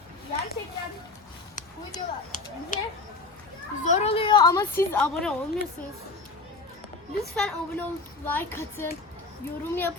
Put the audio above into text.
Gerçekten bu videolar bize zor oluyor ama siz abone olmuyorsunuz. Lütfen abone olup like atın, yorum yapın.